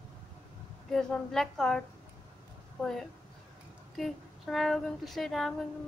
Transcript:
There's one black card over here. Okay, so now we're going to say that I'm going to